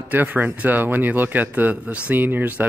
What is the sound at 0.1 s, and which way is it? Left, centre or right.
Speech, right.